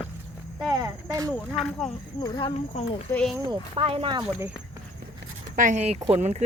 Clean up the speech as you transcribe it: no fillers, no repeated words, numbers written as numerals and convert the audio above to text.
แต่หนูทำของหนูตัวเองหนูป้ายหน้าหมดเลย ไปให้ขนมันขึ้น